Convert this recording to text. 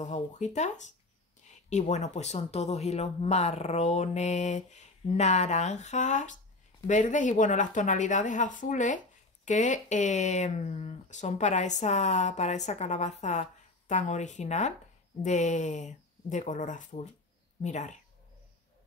Dos agujitas. Y bueno, pues son todos hilos marrones, naranjas, verdes y bueno, las tonalidades azules que son para esa calabaza tan original de color azul. Mirar.